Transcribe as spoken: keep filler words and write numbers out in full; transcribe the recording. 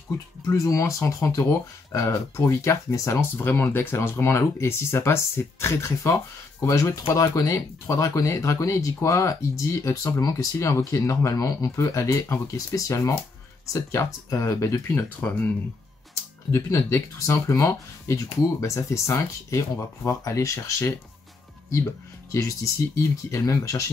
Coûte plus ou moins cent trente euros euh, pour huit cartes, mais ça lance vraiment le deck, ça lance vraiment la loupe, et si ça passe, c'est très très fort. Donc on va jouer trois Draconnets, trois Draconnets. Draconnet, il dit quoi? Il dit euh, tout simplement que s'il est invoqué normalement, on peut aller invoquer spécialement cette carte euh, bah, depuis notre, euh, depuis notre deck tout simplement, et du coup bah, ça fait cinq, et on va pouvoir aller chercher Ib qui est juste ici, Ib qui elle-même va chercher.